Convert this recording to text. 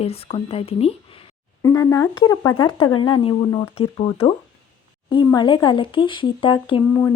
ಸೇರಿಸ್ಕೊತಾ ಇದ್ದೀನಿ. ನಾನು ಹಾಕಿರೋ ಪದಾರ್ಥಗಳನ್ನ ನೀವು ನೋಡ್ತಿರ್ಬೋದು. ಈ ಮಳೆಗಾಲಕ್ಕೆ ಶೀತ, ಕೆಮ್ಮು.